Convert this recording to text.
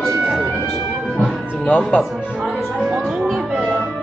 Tırnağım batmış. Onun gibi.